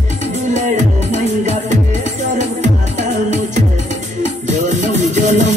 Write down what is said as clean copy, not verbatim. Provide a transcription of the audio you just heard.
ᱫᱩᱞᱟᱹᱲ ᱢᱟᱹᱧ ᱜᱟᱛᱮ ᱥᱚᱨᱚᱜ ᱯᱟᱛᱟᱞ ᱢᱩᱪᱟᱹᱫ, ᱡᱚᱱᱚᱢ ᱡᱚᱱᱚᱢ᱾